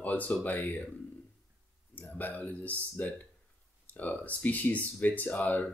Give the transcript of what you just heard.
Also by biologists that species which are